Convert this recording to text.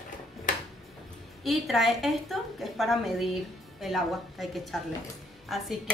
Y trae esto que es para medir el agua que hay que echarle. Así que